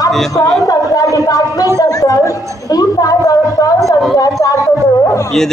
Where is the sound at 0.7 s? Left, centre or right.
Left.